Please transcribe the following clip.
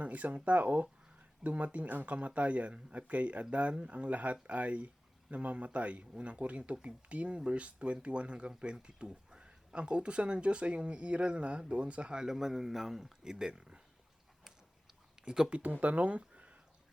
Ng isang tao, dumating ang kamatayan, at kay Adan ang lahat ay namamatay. Unang Korinto 15 verse 21 hanggang 22. Ang kautusan ng Diyos ay umiiral na doon sa halamanan ng Eden. Ikapitong tanong,